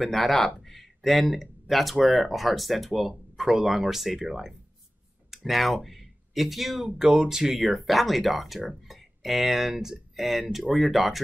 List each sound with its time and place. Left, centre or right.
0.0 s speech: centre
6.9 s speech: right
7.6 s speech: centre